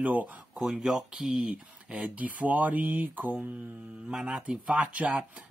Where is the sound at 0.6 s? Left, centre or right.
Centre.